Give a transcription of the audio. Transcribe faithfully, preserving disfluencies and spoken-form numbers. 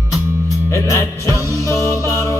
And that jumbo bottle.